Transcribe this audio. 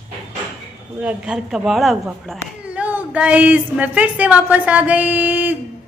पूरा घर कबाड़ा हुआ पड़ा है। हेलो गाइस, मैं फिर से वापस आ गई।